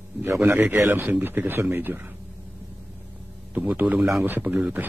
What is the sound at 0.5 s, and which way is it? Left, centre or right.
A man's voice, right.